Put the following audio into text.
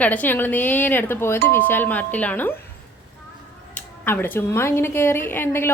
അടച്ച് ഞങ്ങൾ നേരെ അടുത്ത് പോയത് വിശാൽ മാർട്ടിലാണ്. അവിടെ ചുമ്മാ ഇങ്ങനെ കയറി എന്തെങ്കിലും.